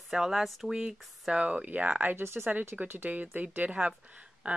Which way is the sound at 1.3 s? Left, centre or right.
Right.